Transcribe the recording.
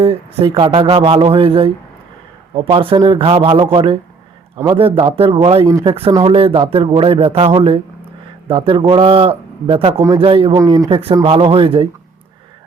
সেই কাটা ঘা ভালো হয়ে যায়, অপারেশনের ঘা ভালো করে। আমাদের দাঁতের গোড়ায় ইনফেকশন হলে, দাঁতের গোড়ায় ব্যথা হলে দাঁতের গোড়া ব্যথা কমে যায় এবং ইনফেকশন ভালো হয়ে যায়।